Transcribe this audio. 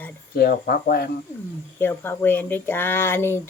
แจ่วผักแว่น แจ่วผักแว่นด้วยจ้า นี่